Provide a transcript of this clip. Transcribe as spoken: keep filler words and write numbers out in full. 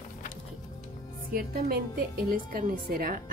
Ciertamente él escarnecerá.